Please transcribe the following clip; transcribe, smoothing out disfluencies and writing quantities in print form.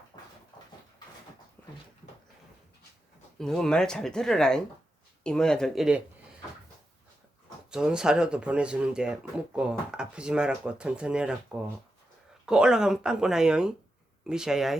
누구 말 잘 들어라. 이모야들 이래 좋은 사료도 보내주는데 묵고 아프지 말았고 튼튼해라고. 그 올라가면 빵꾸 나요. 미샤야.